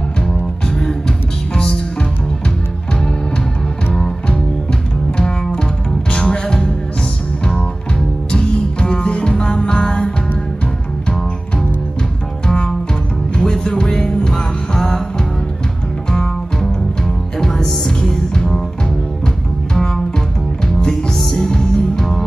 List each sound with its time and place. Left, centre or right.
0.2 s music: centre
3.9 s music: centre
13.4 s music: centre
17.4 s music: centre
19.7 s music: centre